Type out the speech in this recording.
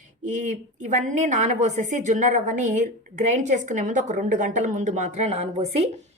ఇవన్నీ నానబోసేసి జొన్న రవ్వని గ్రైండ్ చేసుకునే ముందు ఒక 2 గంటల ముందు మాత్రం నానబోసి.